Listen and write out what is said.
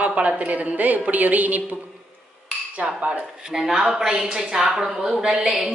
நாவப்பழத்திலிருந்து இப்படி ஒரு இனிப்பு சாப்பாடு. இந்த நாவப்பழ இனிப்பை சாப்பிடும்போது உடல்ல.